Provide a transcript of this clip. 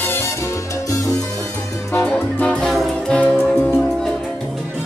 (no speech)